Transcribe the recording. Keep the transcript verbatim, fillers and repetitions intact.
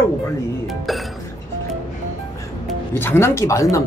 하고 빨리. 이게 장난기 많은 남자.